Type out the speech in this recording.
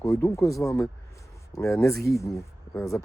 Думкою з вами, не згідні.